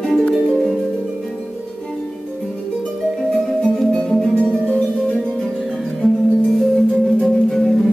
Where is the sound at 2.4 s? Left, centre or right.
Centre.